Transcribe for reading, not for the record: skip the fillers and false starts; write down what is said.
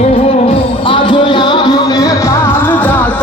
આજે આવીને કાલ.